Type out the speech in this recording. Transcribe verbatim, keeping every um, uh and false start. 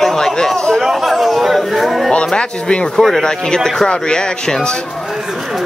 Like this. While the match is being recorded, I can get the crowd reactions.